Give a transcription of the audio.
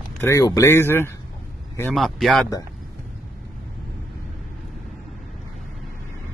Trailblazer remapeada.